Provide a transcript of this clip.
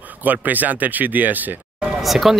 Gol pesante il CDS. Secondi.